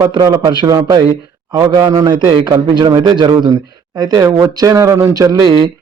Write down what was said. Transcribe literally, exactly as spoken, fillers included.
పత్రాల పరిశీలనపై అవగాహనను అయితే కల్పించడం అయితే జరుగుతుంది. అయితే వచ్చే నెల నుంచి వెళ్ళి.